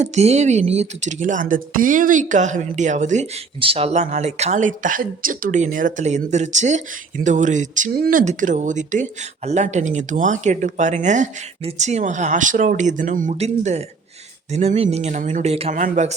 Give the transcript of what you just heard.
தேவையை நியத்து வச்சிருக்கீங்களோ அந்த தேவைக்காக வேண்டியாவது இன்ஷா அல்லாஹ் நாளை காலை தஹஜ்ஜத்துடைய நேரத்தில் எந்திரிச்சு இந்த ஒரு சின்ன திக்ரை ஓதிட்டு அல்லாட்ட நீங்கள் துவா கேட்டு பாருங்கள். நிச்சயமாக ஆஷுராவுடைய தினம் முடிந்த தினமே நீங்கள் நம்மளுடைய கமெண்ட் பாக்ஸ்.